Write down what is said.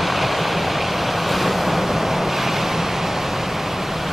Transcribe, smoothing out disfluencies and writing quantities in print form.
(no speech)